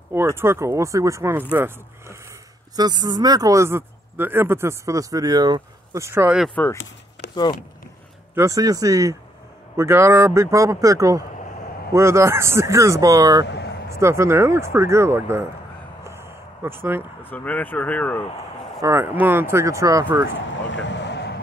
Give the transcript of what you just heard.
Or a Twickle. We'll see which one is best. Since the Snickle is the impetus for this video, let's try it first. So, just so you see, we got our Big Papa Pickle with our Snickers bar stuff in there. It looks pretty good like that. What you think? It's a miniature hero. All right, I'm gonna take a try first. Okay.